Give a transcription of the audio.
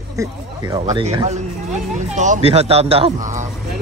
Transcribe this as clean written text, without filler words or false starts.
Rồi bà đi lưng tôm. Đi hơi tôm tôm.